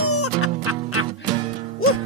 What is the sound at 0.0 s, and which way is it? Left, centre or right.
Music, left.